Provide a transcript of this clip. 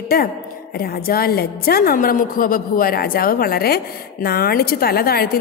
രാജാ ലജ്ജ നമ്രമുഖോ ബഭുവ. രാജാവ് വളരെ നാണിച്ച് തല താഴ്ത്തി.